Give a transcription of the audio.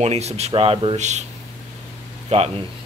20 subscribers, gotten